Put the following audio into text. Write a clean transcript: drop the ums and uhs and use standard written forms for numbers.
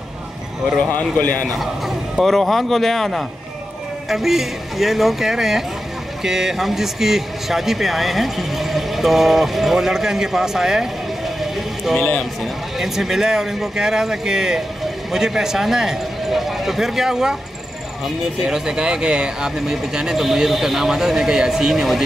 और रोहान को ले आना। और रोहान को ले आना। अभी ये लोग कह रहे हैं कि हम जिसकी शादी पे आए हैं तो वो लड़का इनके पास आया है, तो मिला है हमसे ना, इनसे मिला है और इनको कह रहा था कि मुझे पहचाना है। तो फिर क्या हुआ? हमने उसे से कहा कि आपने मुझे पहचाना है, तो मुझे उसका नाम आता था, मैं कहा यासीन है वो।